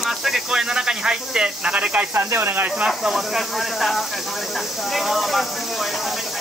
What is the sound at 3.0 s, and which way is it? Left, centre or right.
Speech, centre.